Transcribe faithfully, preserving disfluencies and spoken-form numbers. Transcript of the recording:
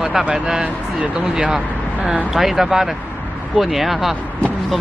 大白的自己的东西哈，嗯，杂七杂八的，过年啊哈。